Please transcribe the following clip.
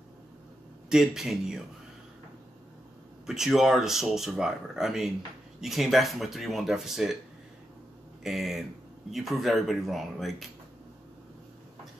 Did pin you. But you are the sole survivor. I mean, you came back from a 3-1 deficit, and you proved everybody wrong. Like,